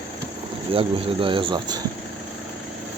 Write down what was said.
Як виглядає зад?